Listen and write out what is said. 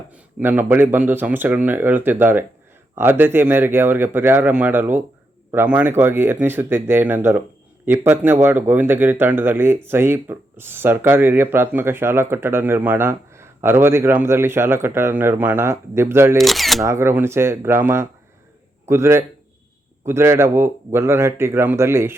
ನನ್ನ ಬಳಿ ಬಂದು ಸಮಸ್ಯೆಗಳನ್ನು ಹೇಳುತ್ತಿದ್ದಾರೆ. ಆದ್ಯತೆಯ ಮೇರೆಗೆ ಅವರಿಗೆ ಪರಿಹಾರ ಮಾಡಲು ಪ್ರಾಮಾಣಿಕವಾಗಿ ಯತ್ನಿಸುತ್ತಿದ್ದೇನೆಂದರು. 20ನೇ ವಾರ್ಡ್ ಗೋವಿಂದಗಿರಿ ತಾಂಡದಲ್ಲಿ ಸರ್ಕಾರಿ ಹಿರಿಯ ಪ್ರಾಥಮಿಕ ಶಾಲಾ ಕಟ್ಟಡ ನಿರ್ಮಾಣ, ಅರವದಿ ಗ್ರಾಮದಲ್ಲಿ ಶಾಲಾ ಕಟ್ಟಡ ನಿರ್ಮಾಣ, ದಿಬ್ಬದಹಳ್ಳಿ ನಾಗರಹುಣಸೆ ಗ್ರಾಮ, ಕುದುರೆಡವು ಗೊಲ್ಲರಹಟ್ಟಿ ಗ್ರಾಮದಲ್ಲಿ.